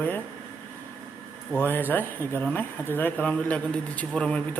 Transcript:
হয়ে যায়, এই কারণে। আচ্ছা যাই, আলহামদুলিল্লাহ এখন দিয়ে দিচ্ছি ফরমের ভিতর।